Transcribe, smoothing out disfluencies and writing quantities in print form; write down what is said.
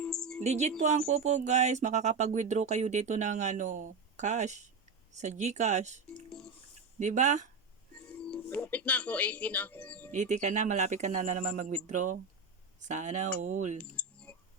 Legit po ang Poppo, guys. Makakapag-withdraw kayo dito ng ano, cash sa GCash. 'Di ba? Malapit na ako, 18 na ako. 80 ka na, malapit ka na naman mag-withdraw. Sana all.